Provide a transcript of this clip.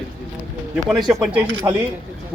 1985 साली.